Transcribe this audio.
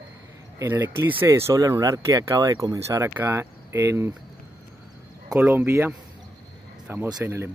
En el eclipse de sol anular que acaba de comenzar acá en Colombia, estamos en el